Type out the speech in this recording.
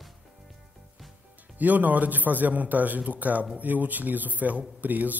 E eu, na hora de fazer a montagem do cabo, eu utilizo ferro preso.